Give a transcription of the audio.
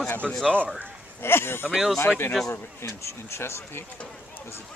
Bizarre. I mean, it was like you just over in Chesapeake. Was it?